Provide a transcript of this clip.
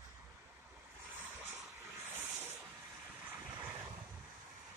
(no speech)